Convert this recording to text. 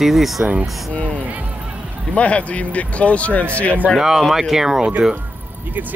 See these things. You might have to even get closer and see them right. No, my camera will do it. You can see.